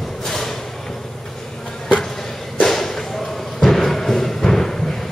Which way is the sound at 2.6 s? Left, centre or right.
Centre.